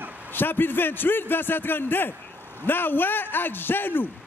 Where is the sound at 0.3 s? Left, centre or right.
Left.